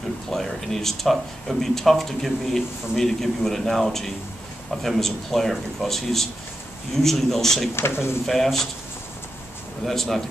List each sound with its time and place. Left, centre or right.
0.3 s speech: centre
7.7 s speech: left
8.3 s speech: centre
9.8 s speech: centre